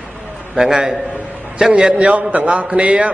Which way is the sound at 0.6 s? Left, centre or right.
Centre.